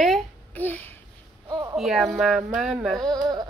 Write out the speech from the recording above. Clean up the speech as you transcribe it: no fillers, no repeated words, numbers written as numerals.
Ya mamana.